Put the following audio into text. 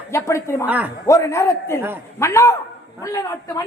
எப்படி தெரியுமா? ஒரு நேரத்தில் மன்னா முல்லை நாட்டு.